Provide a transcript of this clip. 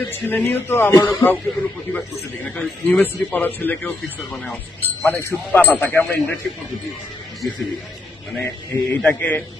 ছেলে নিয়েও তো আমরা কাউকে কোনো প্রতিবাদ করতে দেখি না, কারণ ইউনিভার্সিটি পড়া ছেলেকেও ফিক্সার বানায় হচ্ছে। মানে শুধু তা না, তাকে আমরা ইন্টার্নশিপ করতে দিয়েছি বিসিবি, মানে এইটাকে।